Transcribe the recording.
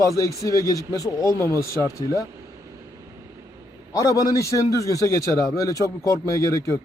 Fazla eksiği ve gecikmesi olmaması şartıyla. Arabanın işlemi düzgünse geçer abi. Öyle çok bir korkmaya gerek yok.